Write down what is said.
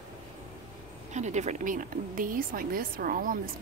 Kind of different. I mean, these like this are all on this